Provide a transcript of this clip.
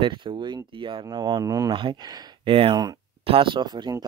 Darka weyn diyaarna waanu nahay, taasoo fariinta.